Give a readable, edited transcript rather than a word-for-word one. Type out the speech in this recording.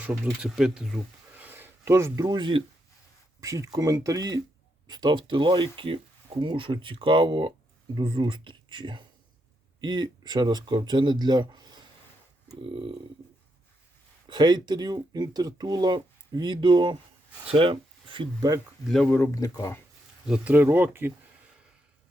Щоб зацепити зуб. Тож, друзі, пишіть коментарі, ставте лайки, кому що цікаво, до зустрічі. І ще раз кажу, це не для хейтерів Інтертула відео, це фідбек для виробника. За 3 роки.